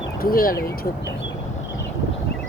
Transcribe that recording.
ঢুকে গেল এই ঝোপটায়।